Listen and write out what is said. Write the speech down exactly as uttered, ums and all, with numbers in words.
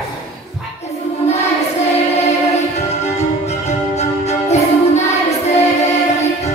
Ez dugu nahi beste berorik. Ez dugu nahi beste berorik.